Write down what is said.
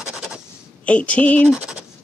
18.